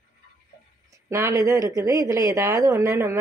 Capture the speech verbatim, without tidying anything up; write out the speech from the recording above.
நாலு இது இருக்குது. இதில் ஏதாவது ஒன்று நம்ம.